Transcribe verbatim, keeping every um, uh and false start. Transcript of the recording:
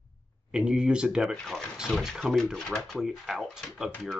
And you use a debit card, so it's coming directly out of your